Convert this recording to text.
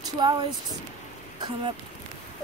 2 hours come up.